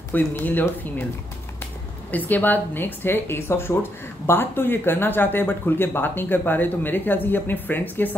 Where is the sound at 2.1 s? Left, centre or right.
Left.